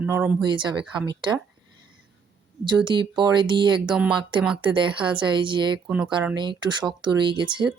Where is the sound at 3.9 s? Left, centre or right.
Centre.